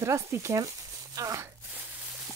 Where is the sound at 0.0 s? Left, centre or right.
Right.